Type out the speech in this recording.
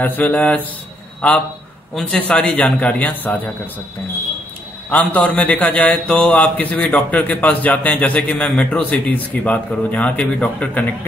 As well as आप उनसे सारी जानकारियां साझा कर सकते हैं। आमतौर में देखा जाए तो आप किसी भी डॉक्टर के पास जाते हैं, जैसे कि मैं मेट्रो सिटीज़ की बात करूं जहां के भी डॉक्टर कनेक्टेड।